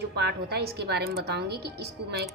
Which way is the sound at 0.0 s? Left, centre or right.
Right.